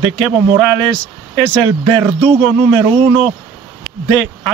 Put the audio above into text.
De que Evo Morales es el verdugo número uno de